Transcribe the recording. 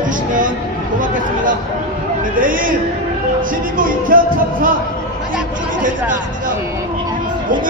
주시면 고맙겠습니다. 네, 내일 12구 이태원 참사 일주기 되는 날입니다. 오늘.